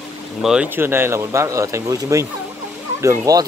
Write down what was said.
Mới trưa nay là một bác ở thành phố Hồ Chí Minh, đường Võ.